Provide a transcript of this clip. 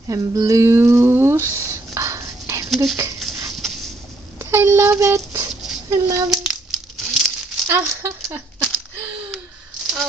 And blues. And look, I love it. I love it.